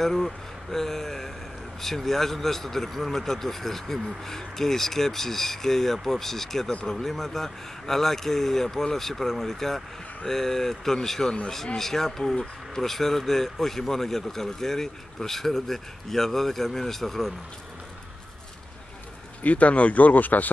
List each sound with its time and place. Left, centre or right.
0.0 s speech: centre
19.4 s speech: left